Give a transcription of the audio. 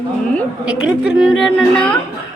ఎక్కడ ఇస్తారు మీరు నన్ను?